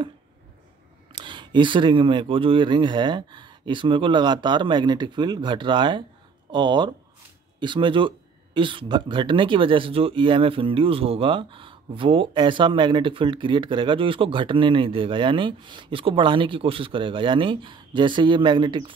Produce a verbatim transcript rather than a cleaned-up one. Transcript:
इस रिंग में को जो ये रिंग है इसमें को लगातार मैग्नेटिक फील्ड घट रहा है और इसमें जो इस घटने की वजह से जो E M F induce होगा वो ऐसा magnetic field create करेगा जो इसको घटने नहीं देगा, यानी इसको बढ़ाने की कोशिश करेगा। यानी जैसे ये मैग्नेटिक।